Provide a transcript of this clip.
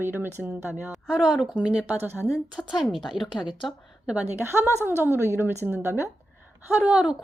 이름을 짓는다면 하루하루 고민에 빠져 사는 차차입니다. 이렇게 하겠죠? 근데 만약에 하마상점으로 이름을 짓는다면 하루하루